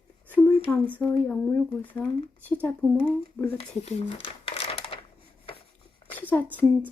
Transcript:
수물방수 영물고성 시자 부모 물로 책임. 시자 친자.